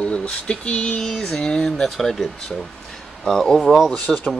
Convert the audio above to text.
Little stickies, and that's what I did. So overall the system